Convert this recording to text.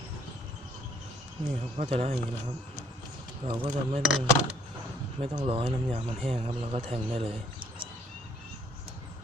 นี่ครับก็จะได้อย่างนี้นะครับ เราก็จะไม่ต้องรอให้น้ำยามันแห้งครับ เราก็แทงได้เลย